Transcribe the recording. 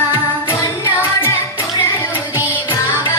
പൊന്നോടക്കുഴലൂതി.